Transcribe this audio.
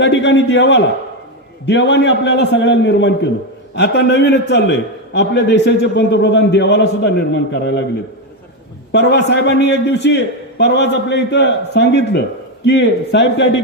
त्या ठिकाणी देवाने आपल्याला सगळ्यांना निर्माण केलं. आता नवीनच चाललंय, आपल्या देशाचे पंतप्रधान देवाला सुद्धा निर्माण करायला लागलेत. परवा साहेबांनी एक दिवशी परवाच आपल्या इथं सांगितलं की साहेब त्या ठिकाणी.